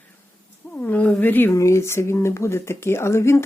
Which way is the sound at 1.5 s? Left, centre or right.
Left.